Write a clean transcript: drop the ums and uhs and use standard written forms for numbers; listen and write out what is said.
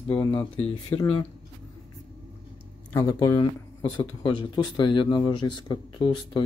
Było na tej firmie, ale powiem, o co tu chodzi. Tu stoi jedno łożysko, tu stoi.